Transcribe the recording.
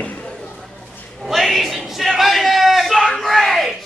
Ladies and gentlemen, Sunray!